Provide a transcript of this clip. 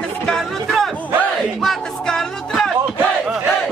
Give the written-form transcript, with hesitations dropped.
Esse cara no trap, mata esse cara no trap.